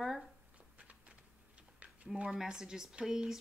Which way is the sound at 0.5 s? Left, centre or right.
Right.